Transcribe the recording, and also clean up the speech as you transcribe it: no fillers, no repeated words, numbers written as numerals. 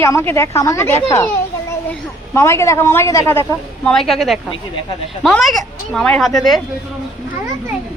আমাকে দেখা, আমাকে দেখা, মামাইকে দেখা, মামাইকে দেখা, দেখা মামাইকে আগে দেখা, মামাইকে, মামাইয়ের হাতে দে।